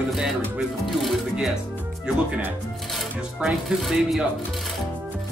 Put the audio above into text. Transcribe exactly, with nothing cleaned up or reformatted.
The batteries, where's the fuel, where's the gas? You're looking at it. You just crank this baby up.